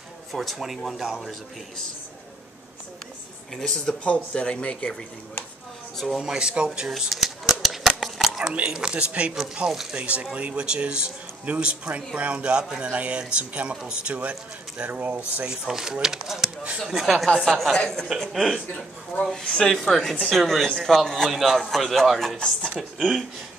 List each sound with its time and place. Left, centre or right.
0.3 s speech: centre
3.6 s a man's voice: centre
5.9 s speech: centre
6.2 s speech: centre
7.0 s a sound: centre
8.5 s a man's voice: centre
9.7 s speech: centre
9.9 s a man's voice: right
15.1 s speech: centre
17.7 s a man's voice: centre
18.3 s speech: centre
19.1 s speech: left
19.7 s a man's voice: centre
21.3 s speech: centre